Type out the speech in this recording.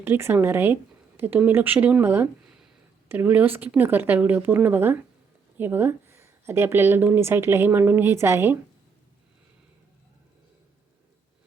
Trick सांगणार आहे, तर तुम्ही लक्ष देऊन बघा. तर व्हिडिओ स्किप न करता व्हिडिओ पूर्ण बघा. हे बघा, आधी आपल्याला दोन्ही साईडला हे मांडून घ्यायचं आहे.